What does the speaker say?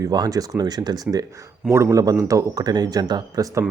వివాహం చేసుకున్న విషయం తెలిసిందే. మూడు ముళ్ళ బంధంతో ఒక్కటైన ఈ జంట ప్రస్తుతం.